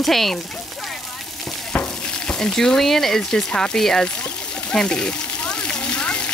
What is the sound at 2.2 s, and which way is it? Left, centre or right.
Speech, centre.